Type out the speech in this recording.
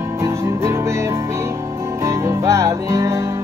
With your little bare feet and your violin.